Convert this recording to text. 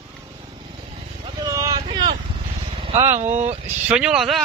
Mus xyuas nyuj los xwb.